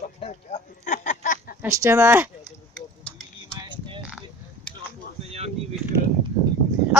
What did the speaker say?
Ještě ne. Uvidíme ještě, jestli třeba nějaký vichr.